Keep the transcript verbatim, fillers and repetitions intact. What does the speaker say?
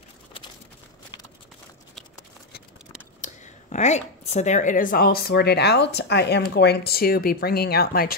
All right, so there it is all sorted out. I am going to be bringing out my